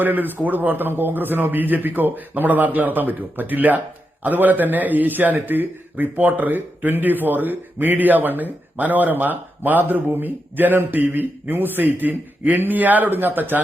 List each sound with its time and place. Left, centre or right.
0.0 s speech: right